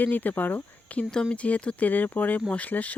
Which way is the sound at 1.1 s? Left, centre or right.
Centre.